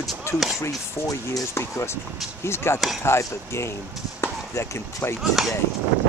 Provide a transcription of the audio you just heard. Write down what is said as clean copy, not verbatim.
2, 3, 4 years because he's got the type of game that can play today.